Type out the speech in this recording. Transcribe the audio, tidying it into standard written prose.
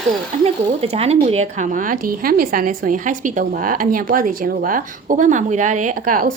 ကိုအနှစ်ကိုသကြားနဲ့မွှေတဲ့အခါမှာဒီ hand mixer နဲ့ဆိုရင် high speed သုံးပါအမြန်ပွစေချင်လို့ပါ။ဟိုဘက်မှာမွှေထားတဲ့အကအုပ်။